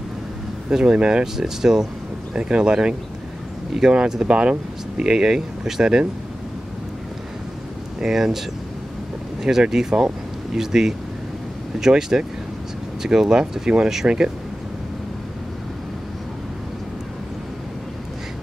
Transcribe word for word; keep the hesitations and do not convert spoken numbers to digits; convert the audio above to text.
It doesn't really matter, it's, it's still any kind of lettering. You go on to the bottom, the A A, push that in. And here's our default. Use the, the joystick to go left if you want to shrink it.